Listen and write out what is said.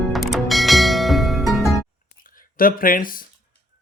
तर फ्रेंड्स.